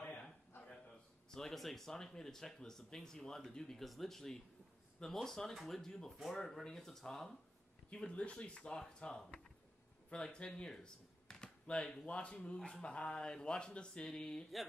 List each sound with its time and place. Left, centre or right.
1.3 s speech: centre
8.1 s speech: centre